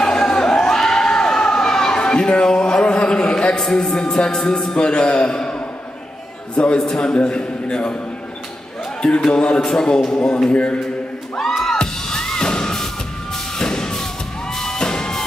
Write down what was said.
You know, I don't have any exes in Texas, but there's always time to, you know, get into a lot of trouble while I'm here.